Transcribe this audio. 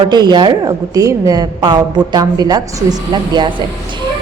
ইয়াৰ গোটেই বুটামবিলাক, চুইচবিলাক দিয়া আছে।